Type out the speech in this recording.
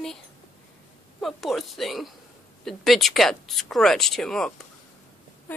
My poor thing. The bitch cat scratched him up.